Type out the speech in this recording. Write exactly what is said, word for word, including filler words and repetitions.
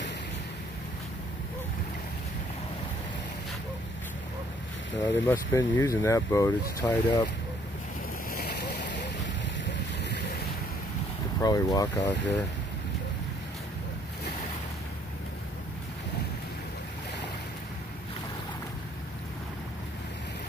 Uh, they must have been using that boat. It's tied up. Could probably walk out here.